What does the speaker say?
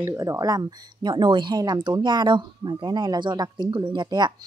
Lửa đỏ làm nhọn nồi hay làm tốn ga đâu, mà cái này là do đặc tính của lửa Nhật đấy ạ.